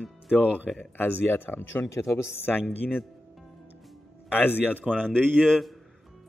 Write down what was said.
داغه، اذیتم، چون کتاب سنگین اذیت کننده.